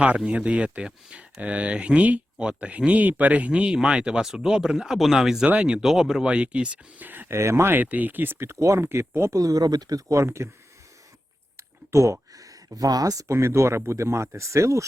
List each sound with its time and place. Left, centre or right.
0.3 s speech: right
7.0 s speech: right
7.3 s speech: right
7.7 s speech: right
8.4 s speech: right
8.8 s speech: right
9.4 s speech: right
10.2 s speech: right
11.5 s a sound: right
12.4 s speech: right